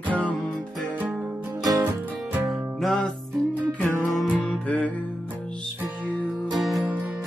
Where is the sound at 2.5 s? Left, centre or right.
Centre.